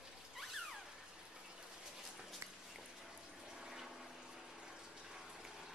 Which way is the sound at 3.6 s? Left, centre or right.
Centre.